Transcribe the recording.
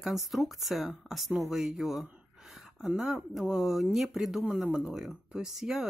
Конструкция, основа ее, она не придумана мною. То есть я